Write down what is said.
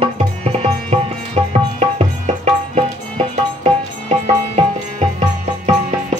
(no speech)